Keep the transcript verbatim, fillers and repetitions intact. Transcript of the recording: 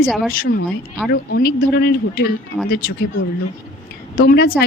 যাওয়ার সময় আরও অনেক ধরনের হোটেল আমাদের চোখে পড়লো। তোমরা চাই।